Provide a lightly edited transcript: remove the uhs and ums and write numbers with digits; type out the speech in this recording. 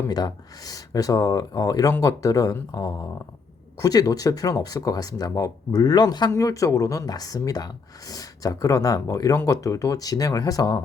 겁니다. 그래서 이런 것들은 굳이 놓칠 필요는 없을 것 같습니다. 뭐 물론 확률적으로는 낮습니다. 자, 그러나 뭐 이런 것들도 진행을 해서.